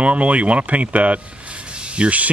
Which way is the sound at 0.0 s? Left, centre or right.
Right.